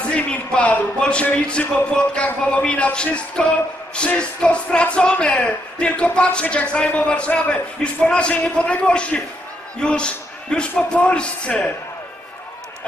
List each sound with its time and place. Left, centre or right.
0.1 s a man's voice: centre